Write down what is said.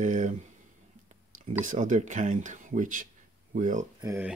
this other kind which will